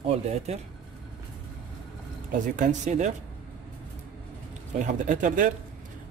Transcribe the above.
All the ether, as you can see there. So you have the ether there.